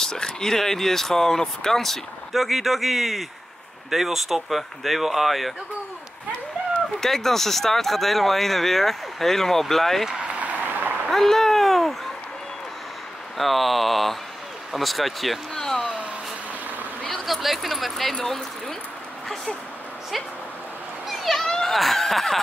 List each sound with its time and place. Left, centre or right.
0.0 s speech: centre
7.0 s speech: centre
10.2 s a sound: right
10.6 s applause: right
11.1 s a sound: centre
13.4 s speech: centre
15.5 s a sound: centre
17.3 s speech: centre
18.2 s speech: centre
21.2 s children playing: centre
21.5 s a sound: centre
21.7 s speech: centre